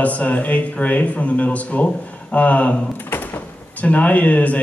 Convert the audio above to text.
Eighth grade from the middle school. Tonight is